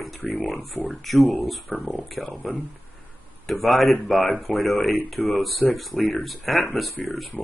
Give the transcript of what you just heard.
314 joules per mole Kelvin, divided by 0.08206 liters atmospheres mole.